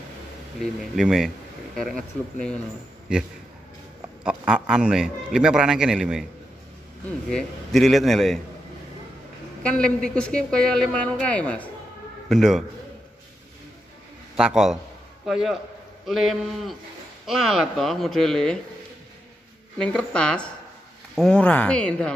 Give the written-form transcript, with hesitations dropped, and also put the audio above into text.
Lime. Lime. Karek ngecelup ning ngono. Ya. Anu nih, lime ora nang kene lime. Nggih. Dililit nih le. Kan lem tikus ki kaya lem anu kae, Mas. Bendo. Takol. Kaya lem lalat toh modele. Ning kertas. Ora. Mendah.